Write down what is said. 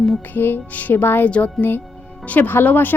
মুখে, সেবায় যত্নে সে ভালোবাসা।